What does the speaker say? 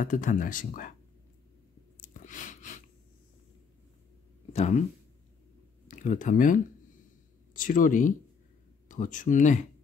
따뜻한 날씨인 거야. 다음, 그렇다면 7월이 더 춥네.